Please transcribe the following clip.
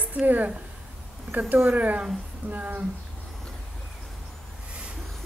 Которое.